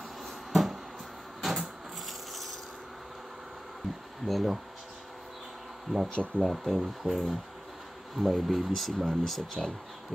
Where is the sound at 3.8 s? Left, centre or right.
Centre.